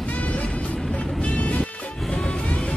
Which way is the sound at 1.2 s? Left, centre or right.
Left.